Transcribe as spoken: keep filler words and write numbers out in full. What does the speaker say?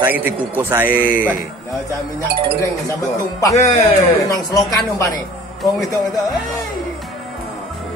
Saiki dikukus ae. Lah, jam minyak goreng sampai tumpah. Nang selokan umpane. Wong wedok-wedok.